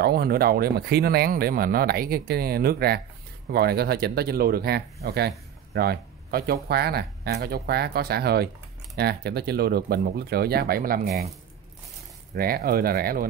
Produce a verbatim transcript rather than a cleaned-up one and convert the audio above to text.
Chỗ nửa đầu để mà khí nó nén, để mà nó đẩy cái, cái nước ra. Cái vòi này có thể chỉnh tới chỉnh lui được ha. Ok, rồi có chốt khóa nè ha, có chốt khóa, có xả hơi nha, chỉnh tới chỉnh lui được. Bình một lít rưỡi giá bảy mươi lăm ngàn, rẻ ơi là rẻ luôn.